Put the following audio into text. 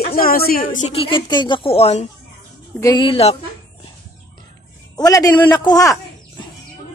Na si Kikit kay gakuan gahilak. Wala din mo nakuha.